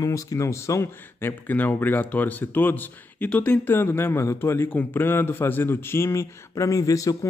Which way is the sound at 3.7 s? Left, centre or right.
Left.